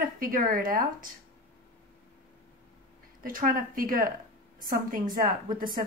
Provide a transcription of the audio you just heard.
To figure it out. They're trying to figure some things out with the Seven.